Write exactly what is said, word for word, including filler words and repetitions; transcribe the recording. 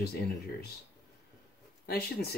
Just integers. I shouldn't say.